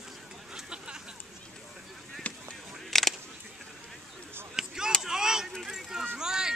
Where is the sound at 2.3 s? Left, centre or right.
Left.